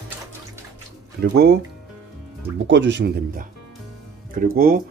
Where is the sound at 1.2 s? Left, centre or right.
Right.